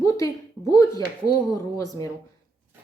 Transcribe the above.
Бути будь-якого розміру.